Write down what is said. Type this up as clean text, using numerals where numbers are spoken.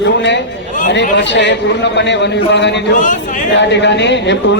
घेऊ नये आणि लक्ष हे पूर्णपणे वन विभागाने देऊन त्या ठिकाणी हे पूर्ण.